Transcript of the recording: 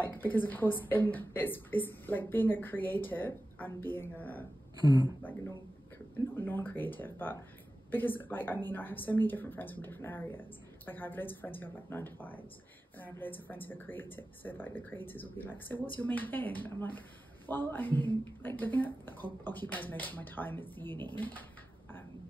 Like, because of course it's like being a creative and being a like not non-creative, but because like, I mean, I have so many different friends from different areas. Like I have loads of friends who have like 9 to 5s, and I have loads of friends who are creative. So like the creatives will be like, so what's your main thing? And I'm like, well, I mean, like the thing that occupies most of my time is uni.